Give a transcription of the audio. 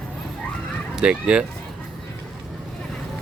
เด็กเยอะ